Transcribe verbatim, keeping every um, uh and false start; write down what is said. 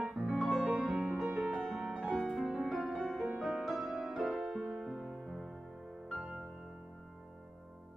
(no speech)